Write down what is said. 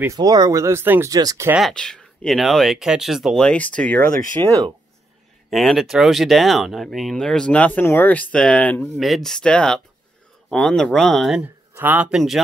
Before, where those things just catch, you know, it catches the lace to your other shoe and it throws you down. I mean, there's nothing worse than mid-step on the run, hop and jump.